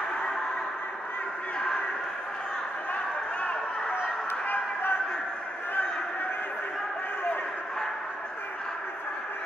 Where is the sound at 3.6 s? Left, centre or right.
Centre.